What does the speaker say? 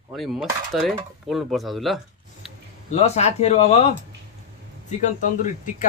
अनि मस्तले पोल्नुपर्छ हजुर। ल ल साथीहरू, अब चिकन तन्दुरी टिक्का।